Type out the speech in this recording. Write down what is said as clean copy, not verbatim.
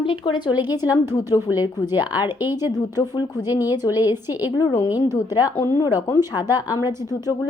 Complete করে চলে গিয়েছিলাম ধুতরো ফুলের খুঁজে। আর এই যে ধুতরো ফুল খুঁজে নিয়ে চলে এসেছি, এগুলো রঙিন ধুতরা, অন্য রকম সাদা আমরা যে ধুতরোগুলো।